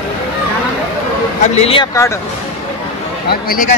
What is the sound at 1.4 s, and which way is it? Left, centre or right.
Speech, centre.